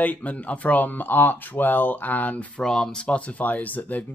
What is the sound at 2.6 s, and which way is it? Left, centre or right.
Speech, centre.